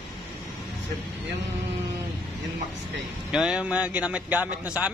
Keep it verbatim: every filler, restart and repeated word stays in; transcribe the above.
Yung, yung Max K. Yung, yung mga ginamit-gamit na sa amin.